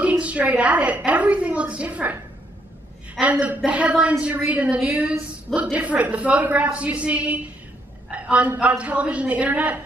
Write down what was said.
Looking straight at it, everything looks different. And the headlines you read in the news look different. The photographs you see on television, the internet.